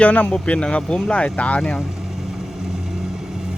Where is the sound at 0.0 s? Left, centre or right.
Left.